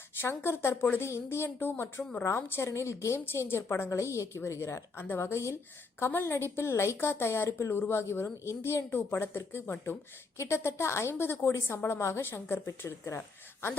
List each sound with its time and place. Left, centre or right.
0.2 s a woman's voice: left
2.2 s a woman's voice: left